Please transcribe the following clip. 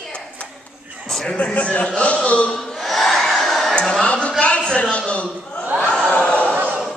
Everybody said, uh-oh. And the moms and dads said, uh-oh.